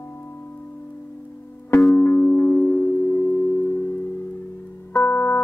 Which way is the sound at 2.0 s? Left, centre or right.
Left.